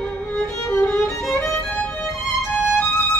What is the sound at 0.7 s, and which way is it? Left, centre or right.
Music, left.